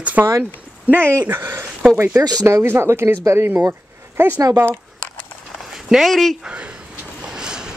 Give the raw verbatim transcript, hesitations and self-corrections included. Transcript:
It's fine. Nate. Oh, wait, there's Snow. He's not licking his butt anymore. Hey, Snowball. Natey.